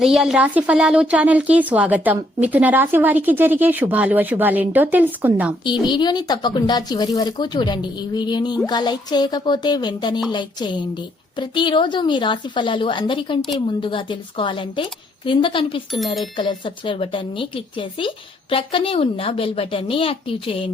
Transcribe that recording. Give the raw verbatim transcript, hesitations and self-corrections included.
Real రాశి ఫలాలు channel కి స్వాగతం. మిథున రాశి వారికి జరిగే శుభాలు అశుభాలేంటో తెలుసుకుందాం. ఈ వీడియోని తప్పకుండా చివరి వరకు చూడండి. ఈ వీడియోని ఇంకా లైక్ చేయకపోతే వెంటనే లైక్ చేయండి. ప్రతిరోజు మీ రాశి ఫలాలు అందరికంటే ముందుగా తెలుసుకోవాలంటే క్రింద కనిపిస్తున్న red colour subscribe button ని క్లిక్ చేసి ప్రక్కనే ఉన్న బెల్ బటన్ ని యాక్టివ్ చేయండి.